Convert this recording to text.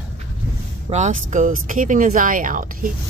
Roscoe's keeping his eye out.